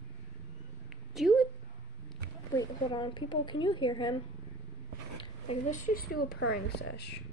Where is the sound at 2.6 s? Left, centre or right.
Centre.